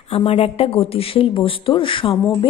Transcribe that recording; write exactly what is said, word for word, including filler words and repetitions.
আমার একটা গতিশীল বস্তুর সমবেগ।